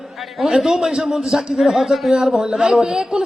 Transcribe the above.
এত মানুষের মধ্যে সাক্ষী করে হচ্ছে তুই আর হইলে ভালোবাসা। বেগুন।